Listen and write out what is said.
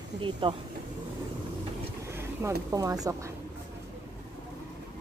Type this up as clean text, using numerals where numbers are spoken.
Dito. Magpumasok.